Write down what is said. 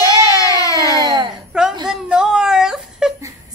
From the north!